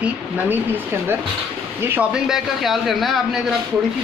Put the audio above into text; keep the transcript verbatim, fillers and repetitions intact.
नमी थी इसके अंदर। ये शॉपिंग बैग का ख्याल करना है आपने, अगर आप थोड़ी सी।